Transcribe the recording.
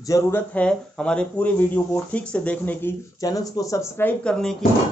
जरूरत है हमारे पूरे वीडियो को ठीक से देखने की, चैनल्स को सब्सक्राइब करने की।